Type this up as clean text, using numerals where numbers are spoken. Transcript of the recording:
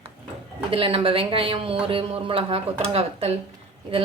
இதில் நம்ம வெங்காயம், மோர், மோர் மிளகா, கொத்தரங்காய் வத்தல் இதெல்லாம்.